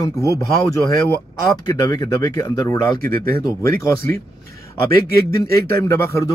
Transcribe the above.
वो भाव जो है वो आपके डब्बे के अंदर वो डाल के देते हैं, तो वेरी कॉस्टली। आप एक दिन एक टाइम डब्बा खरीदो।